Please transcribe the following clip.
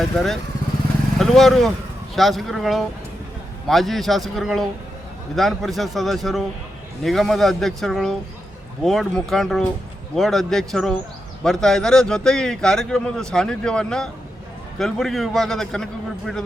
ಇದ್ದಾರೆ. ಹಲವಾರು ಶಾಸಕರುಗಳು, ಮಾಜಿ ಶಾಸಕರುಗಳು, ವಿಧಾನ ಪರಿಷತ್ ಸದಸ್ಯರು, ನಿಗಮದ ಅಧ್ಯಕ್ಷರುಗಳು, ಬೋರ್ಡ್ ಮುಖಂಡರು, ಬೋರ್ಡ್ ಅಧ್ಯಕ್ಷರು ಬರ್ತಾ ಇದ್ದಾರೆ. ಜೊತೆಗೆ ಈ ಕಾರ್ಯಕ್ರಮದ ಸಾನ್ನಿಧ್ಯವನ್ನು ಕಲಬುರಗಿ ವಿಭಾಗದ ಕನಕಗುರು ಪೀಠದ.